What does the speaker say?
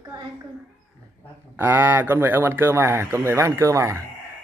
À, con mời ông ăn cơm à, con mời bác ăn cơm à.